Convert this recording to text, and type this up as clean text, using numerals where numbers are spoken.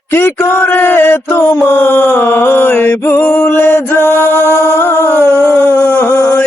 কি করে তোমায় ভুলে যাই?